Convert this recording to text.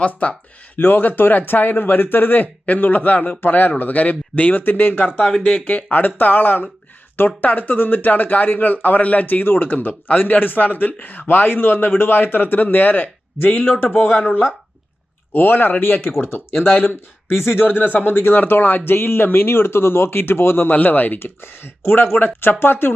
അവസ്ഥ ലോകത്തൊരു അച്ചായനും വരുത്തരുതേ എന്നുള്ളതാണ് പറയാനുള്ളത്. കാര്യം ദൈവത്തിന്റെയും കർത്താവിന്റെയൊക്കെ അടുത്ത ആളാണ്, തൊട്ടടുത്ത് നിന്നിട്ടാണ് കാര്യങ്ങൾ അവരെല്ലാം ചെയ്തു കൊടുക്കുന്നത്. അതിന്റെ അടിസ്ഥാനത്തിൽ വായിന്ന് വന്ന വിടുവായത്തരത്തിന് നേരെ ജയിലിലോട്ട് പോകാനുള്ള ഓല റെഡിയാക്കി കൊടുത്തു. എന്തായാലും PC ജോർജിനെ സംബന്ധിക്കുന്നിടത്തോളം ആ ജയിലിലെ മെനു എടുത്തൊന്ന് നോക്കിയിട്ട് പോകുന്നത് നല്ലതായിരിക്കും. കൂടെ കൂടെ ചപ്പാത്തി.